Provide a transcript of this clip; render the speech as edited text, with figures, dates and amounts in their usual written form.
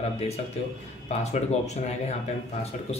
आप देख सकते हो पासवर्ड का ऑप्शन आएगा, यहाँ पे हम पासवर्ड को।